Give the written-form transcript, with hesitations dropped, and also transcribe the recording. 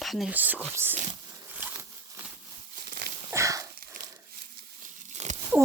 파낼 수가 없어.